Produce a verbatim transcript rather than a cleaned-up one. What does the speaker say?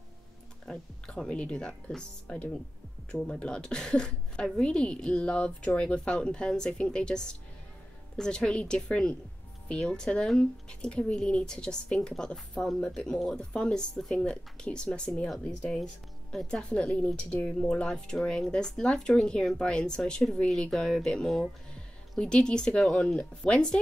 I can't really do that because I don't draw my blood. I really love drawing with fountain pens. I think they just, there's a totally different feel to them. I think I really need to just think about the thumb a bit more. The thumb is the thing that keeps messing me up these days. I definitely need to do more life drawing. There's life drawing here in Brighton, so I should really go a bit more. We did used to go on Wednesday.